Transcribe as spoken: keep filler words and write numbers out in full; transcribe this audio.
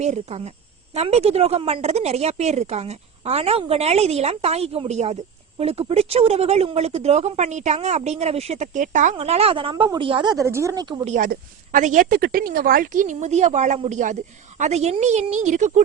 பேர் இருக்காங்க. நம்பிக்கை துரோகம் பண்றது நிறைய பேர் இருக்காங்க. ஆனா உங்களால இதையெல்லாம் தாங்கிக்க முடியாது. உங்களுக்கு பிடிச்ச உறவுகள் உங்களுக்கு துரோகம் பண்ணிட்டாங்க அப்படிங்கிற விஷயத்த கேட்டா உங்களால அதை நம்ப முடியாது, அதை ஜீரணிக்க முடியாது, அதை ஏத்துக்கிட்டு நீங்க வாழ்க்கையை நிம்மதியா வாழ முடியாது. அதை எண்ணி எண்ணி இருக்கக்கூடிய.